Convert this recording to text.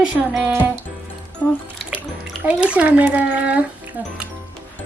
시원해. 아이고 시원해라.